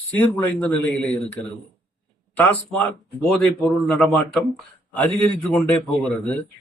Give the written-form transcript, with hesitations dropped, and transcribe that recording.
சீர்குலைந்த நிலையிலே இருக்கிறது. டாஸ்மாக் போதைப் பொருள் நடமாட்டம் அதிகரித்து கொண்டே போகிறது.